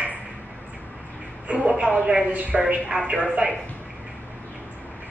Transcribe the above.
Who apologizes first after a fight?